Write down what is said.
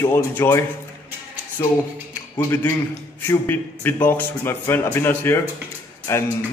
You all enjoy. So we'll be doing few beatbox with my friend Abinash here and